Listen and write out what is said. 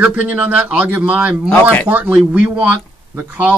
Your opinion on that? I'll give mine. More importantly, we want the call.